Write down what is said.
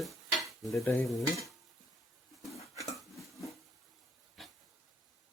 இந்த டைமில்.